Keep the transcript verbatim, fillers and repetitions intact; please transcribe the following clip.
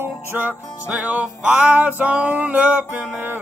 Truck still fires on up in the